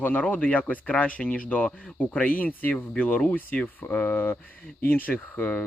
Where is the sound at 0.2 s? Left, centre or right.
Left.